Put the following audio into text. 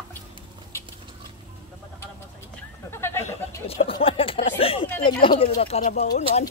Dapat ang karabaw sa inyo. Lagyan ko na karabaw no.